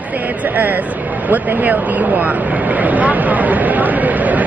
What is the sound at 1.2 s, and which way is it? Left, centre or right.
Speech, right.